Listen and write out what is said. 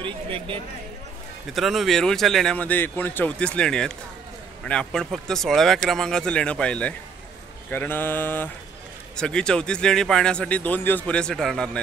मित्रांनो, वेरूळच्या लेण्यामध्ये एकूण 34 लेणी आहेत आणि आपण फक्त 16व्या क्रमांकाचं लेणं पाहिलं आहे, कारण सगळी 34 लेणी पाहण्यासाठी 2 दिवस पुरेसे ठरणार नाही.